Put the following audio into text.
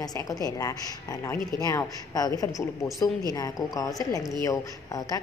Sẽ có thể là nói như thế nào. Và ở cái phần phụ lục bổ sung thì là cô có rất là nhiều các.